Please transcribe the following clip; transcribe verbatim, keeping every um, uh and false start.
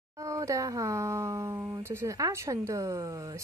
Hello，大家好，这是阿成的。